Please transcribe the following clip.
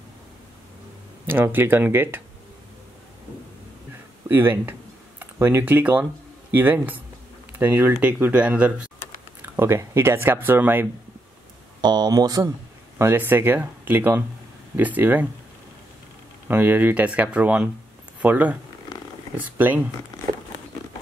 Now click on get event. When you click on events, then it will take you to another. Okay, it has captured my motion. Now let's check here. Click on this event. Now here it has captured one folder. It's playing.